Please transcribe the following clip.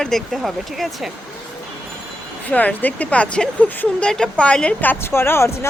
দেখতে হবে, ঠিক আছে? দেখতে পাচ্ছেন খুব সুন্দর একটা পার্লের কাজ করা অরিজিনাল।